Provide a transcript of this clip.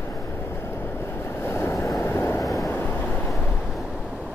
(no speech)